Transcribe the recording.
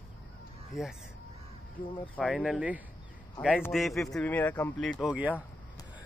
Yes, finally guys day 5th भी मेरा complete हो गया।